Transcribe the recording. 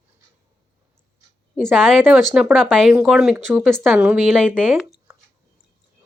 ఈసారి అయితే వచ్చినప్పుడు ఆ పైన కూడా మీకు చూపిస్తాను వీలైతే.